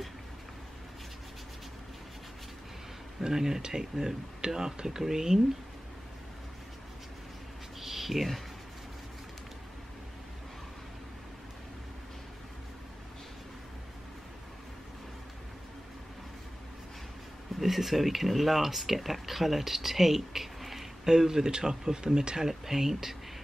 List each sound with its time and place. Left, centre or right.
3.3 s speech: centre
7.8 s a sound: centre
17.6 s speech: centre
21.1 s speech: centre
22.5 s speech: centre